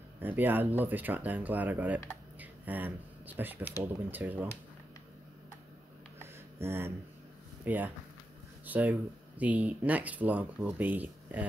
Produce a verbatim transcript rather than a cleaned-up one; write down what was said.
Uh, but yeah, I love this tractor. I'm glad I got it, um, especially before the winter as well. Um, but yeah, so the next vlog will be uh,